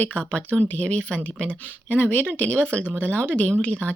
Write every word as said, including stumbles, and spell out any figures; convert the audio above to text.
காப்பாற்று உன் தேவையை சந்திப்பேன்னு. ஏன்னா வேதம் தெளிவாக சொல்லுது, முதலாவது தேவனுடைய.